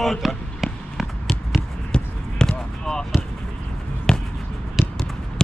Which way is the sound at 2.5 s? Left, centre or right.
Centre.